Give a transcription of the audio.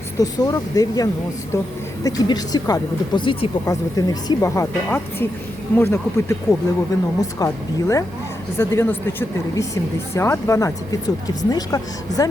140,90. Такі більш цікаві буду позиції показувати, не всі, багато акцій. Можна купити коблеве вино мускат біле за 94,80, 12% знижка.